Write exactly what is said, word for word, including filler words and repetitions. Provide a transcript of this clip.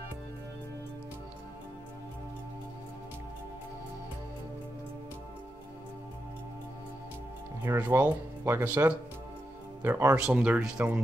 And here as well, like I said, there are some dirty stones.